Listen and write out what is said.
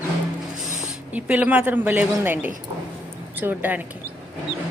ఈ పిల్ల మాత్రం భలేగుందండి చూడ్డానికి.